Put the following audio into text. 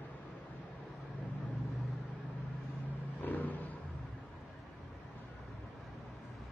(no speech)